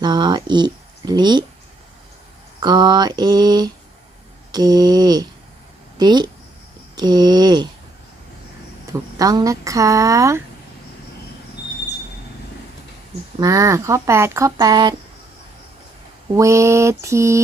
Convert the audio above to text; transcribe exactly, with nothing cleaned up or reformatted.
ลออิลิ กอเอ เก ลิ เก ถูกต้องนะคะ มาข้อ แปด ข้อ แปด เวที